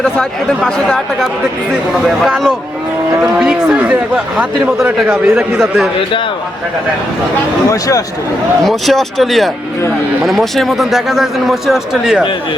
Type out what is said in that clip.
এটা সাইড করে দেন, পাশে যে আরেকটা গাভী দেখতেছি কালো, একদম বিগ সাইজের, একবার হাতির মতন একটা গাভী। এটা কি জাতের? এটা মহিষে অস্ট্রেলিয়া। মোষে অস্ট্রেলিয়া, মানে মোষের মতন দেখা যায় যে মোষে অস্ট্রেলিয়া।